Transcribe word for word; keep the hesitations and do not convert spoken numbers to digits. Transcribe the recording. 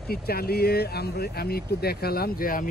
চালিয়ে আমরা আমি একটু দেখালাম যে আমি।